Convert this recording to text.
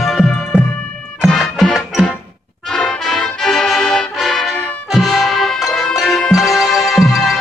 (no speech)